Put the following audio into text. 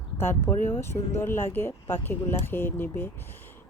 তারপরেও সুন্দর লাগে, পাখিগুলা খেয়ে নেবে।